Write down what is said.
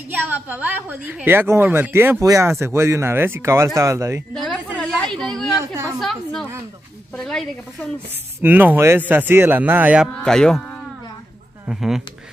Ya va para abajo, dije. Ya como el tiempo, ya se fue de una vez y cabal estaba el David. Debe por el aire, digo yo, ¿qué pasó? No, por el aire, ¿qué pasó? No, no, es así de la nada, ya cayó. Uh-huh.